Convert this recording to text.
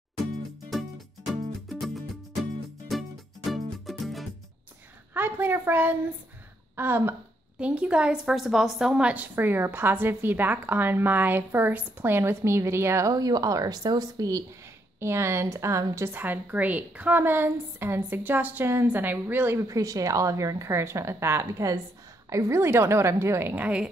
Hi, planner friends. Thank you guys, first of all, so much for your positive feedback on my first Plan With Me video. You all are so sweet and just had great comments and suggestions, and I really appreciate all of your encouragement with that because I really don't know what I'm doing.